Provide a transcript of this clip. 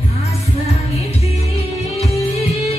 Asa.